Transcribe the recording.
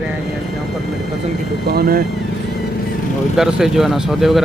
यहाँ पर मेरे कज़न की दुकान है, और इधर से जो है ना सौदे वगैरह।